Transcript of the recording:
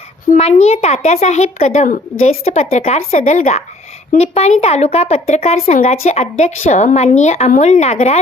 माननीय तात्यासाहेब कदम, ज्येष्ठ पत्रकार, सदलगा. निपाणी तालुका पत्रकार संघाचे अध्यक्ष माननीय अमोल नागराळ.